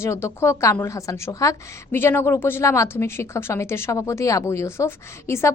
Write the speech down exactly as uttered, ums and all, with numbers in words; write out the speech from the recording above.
অধ্যক্ষ কামরুল হাসান সোহাগ, বিজয়নগর উপজেলা মাধ্যমিক শিক্ষক সমিতির সভাপতি আবু ইউসুফ, ইসা।